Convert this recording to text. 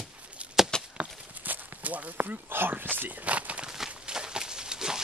Water fruit harvested.